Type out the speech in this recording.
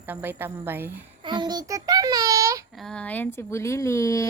Tambay-tambay. Nandito kami. Ah, ayan si Bulili.